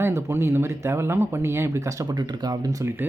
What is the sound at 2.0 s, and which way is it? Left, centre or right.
Speech, right.